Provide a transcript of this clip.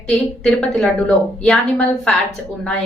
Tirupati లడ్డులో animal fats ఉన్నాయి.